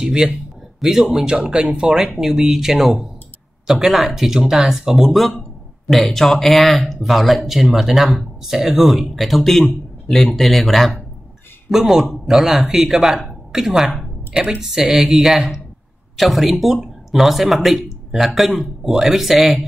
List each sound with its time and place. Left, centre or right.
0.0 s speech: centre
14.3 s speech: right
14.6 s speech: centre